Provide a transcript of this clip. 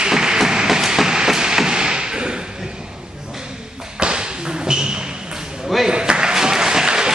Woi.